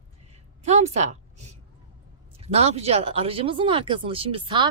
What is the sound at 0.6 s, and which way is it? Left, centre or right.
Speech, centre.